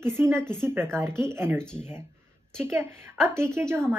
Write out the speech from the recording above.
किसी न किसी प्रकार की एनर्जी है। ठीक है, अब देखिए जो हमारे